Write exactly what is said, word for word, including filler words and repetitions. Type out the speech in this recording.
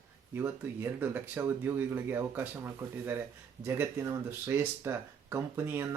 ಇವತ್ತು ಎರಡು ಲಕ್ಷ ಉದ್ಯೋಗಿಗಳಿಗೆ ಅವಕಾಶ ಮಾಡಿಕೊಟ್ಟಿದ್ದಾರೆ. ಜಗತ್ತಿನ ಒಂದು ಶ್ರೇಷ್ಠ ಕಂಪನಿಯನ್ನು.